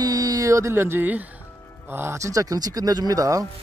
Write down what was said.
어딜련지. 아, 진짜 경치 끝내줍니다.